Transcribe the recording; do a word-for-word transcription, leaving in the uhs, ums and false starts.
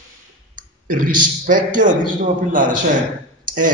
Rispecchia la digital papillare, cioè è.